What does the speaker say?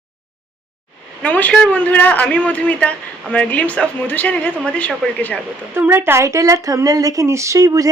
নমস্কার বন্ধুরা, আমি মধুমিতা। আমার গ্লিম্পস অফ মধু চ্যানেলে তোমাদের সকলকে স্বাগত। তোমরা টাইটেল আর থাম্বনেল দেখে নিশ্চয়ই বুঝে।